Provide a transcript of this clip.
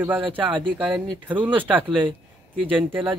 विभागाच्या अधिकाऱ्यांनी ठरवूनच टाकलं आहे की जनतेला.